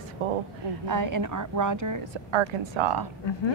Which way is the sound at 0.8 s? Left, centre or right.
Right.